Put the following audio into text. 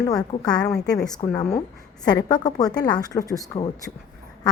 వరకు కారం అయితే వేసుకున్నాము. సరిపోకపోతే లాస్ట్లో చూసుకోవచ్చు.